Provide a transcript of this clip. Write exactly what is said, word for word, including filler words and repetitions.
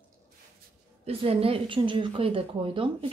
Üzerine üçüncü yufkayı da koydum.